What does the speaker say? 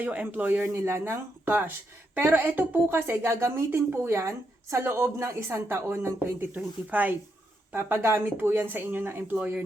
Yung employer nila ng cash. Pero ito po kasi, gagamitin po yan sa loob ng isang taon ng 2025. Papagamit po yan sa inyo ng employer.